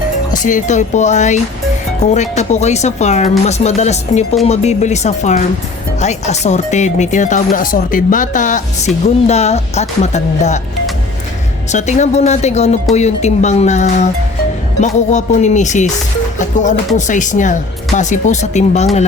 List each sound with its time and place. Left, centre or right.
0.4 s speech: left
11.7 s speech: left